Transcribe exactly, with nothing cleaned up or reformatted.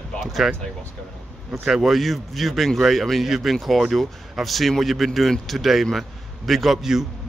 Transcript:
But I Okay. can't tell you what's going on. Okay, well, you've, you've been great. I mean, you've been cordial. I've seen what you've been doing today, man. Big up you.